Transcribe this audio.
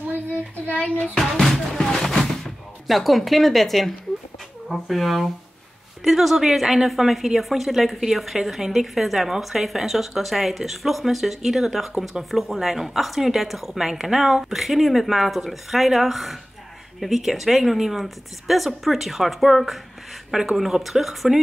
Moet de trein is overal. Nou kom, klim het bed in. Hou van jou. Dit was alweer het einde van mijn video. Vond je dit een leuke video? Vergeet dan geen dikke vette duim omhoog te geven. En zoals ik al zei, het is vlogmas. Dus iedere dag komt er een vlog online om 18:30 op mijn kanaal. Ik begin nu met maandag tot en met vrijdag. De weekends weet ik nog niet, want het is best wel pretty hard work. Maar daar kom ik nog op terug. Voor nu.